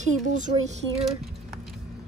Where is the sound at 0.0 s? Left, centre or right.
Right.